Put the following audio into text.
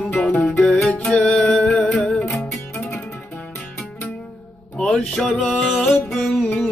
Geçer. Al şarabın.